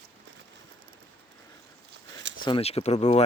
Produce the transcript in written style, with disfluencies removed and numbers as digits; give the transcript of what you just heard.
Сонечко пробиває.